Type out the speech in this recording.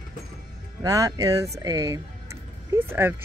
That is a piece of